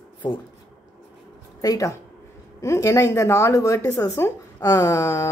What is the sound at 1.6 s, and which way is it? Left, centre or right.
Speech, left.